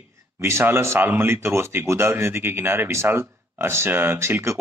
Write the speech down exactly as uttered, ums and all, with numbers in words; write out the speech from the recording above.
विशाल शालमली तरुअस्थि, गोदावरी नदी के किनारे विशाल छिलक।